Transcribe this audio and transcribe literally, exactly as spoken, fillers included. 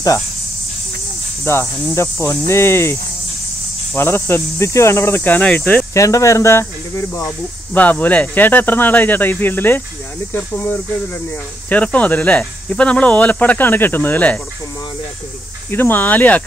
ഇതാ എന്റെ പൊന്നേ, വളരെ ശ്രദ്ധിച്ച് വേണം ഇവിടെ നിൽക്കാനായിട്ട്. ചേട്ടന്റെ പേരെന്താ? എന്റെ പേര് ബാബു. ബാബു അല്ലേ? ചേട്ടാ എത്ര നാളായി ചേട്ടാ ഈ ഫീൽഡില്? ഞാൻ ചെറുപ്പം മുതൽക്ക് ഇതിൽ തന്നെയാണ്. ചെറുപ്പം മുതൽ അല്ലേ? ഇപ്പൊ നമ്മൾ ഓലപ്പടക്കാണ് കെട്ടുന്നത് അല്ലേ? ഇത് മാലയാക്കുക.